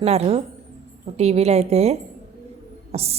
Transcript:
టీవీలో అయితే.